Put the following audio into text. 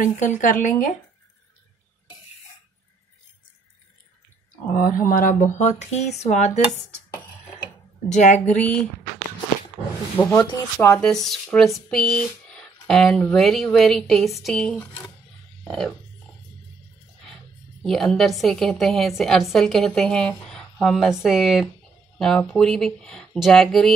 Sprinkle कर लेंगे और हमारा बहुत ही स्वादिष्ट जैगरी, बहुत ही स्वादिष्ट crispy and very very tasty, ये अंदर से कहते हैं, इसे अरसल कहते हैं हम, ऐसे पूरी भी जैगरी।